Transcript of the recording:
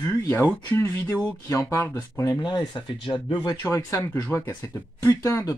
Il n'y a aucune vidéo qui en parle de ce problème-là et ça fait déjà deux voitures Aixam que je vois qu'il y a cette putain de